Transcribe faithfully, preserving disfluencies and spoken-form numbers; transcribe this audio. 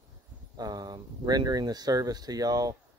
um, rendering this service to y'all.